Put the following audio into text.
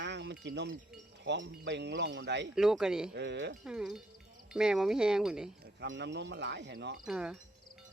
ง มันกินนมท้องเบ่งร่องใด ลูกก็ดี เออ แม่บ่มีแฮงพุ่นดิ คำน้ำนมมันหลายแห่เนาะ เออ